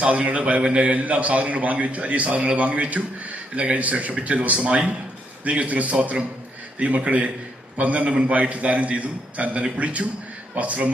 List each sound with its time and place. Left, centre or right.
0.0 s a man's voice: right